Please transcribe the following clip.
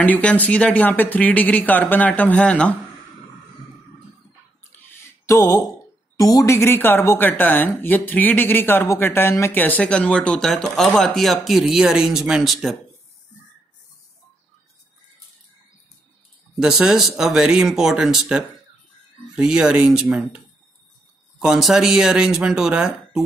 And you can see that यहां पे 3 degree carbon atom है ना, तो 2 डिग्री कार्बोकैटायन ये 3 डिग्री कार्बोकैटायन में कैसे कन्वर्ट होता है? तो अब आती है आपकी rearrangement step. This is a very important step, rearrangement. कौन सा रीअरेंजमेंट हो रहा है? 2